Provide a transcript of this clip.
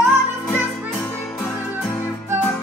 Just desperate people looking for.